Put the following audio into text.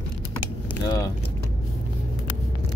No.